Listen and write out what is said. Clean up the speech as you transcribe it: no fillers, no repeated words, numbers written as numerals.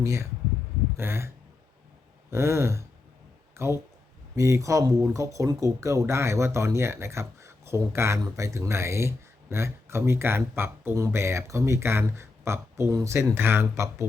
เนี่ย นะ เออ เขา มีข้อมูลเขาค้น Google ได้ว่าตอนเนี้ยนะครับ โครงการมันไปถึงไหนนะเขามีการปรับปรุงแบบเขามีการปรับปรุงเส้นทางปรับปรุง